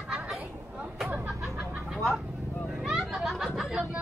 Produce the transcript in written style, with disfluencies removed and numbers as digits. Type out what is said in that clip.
Ako ah?